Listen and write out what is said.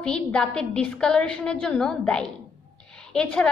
দাঁতের ডিসকালারেশনের জন্য দায়ী। এছাড়া।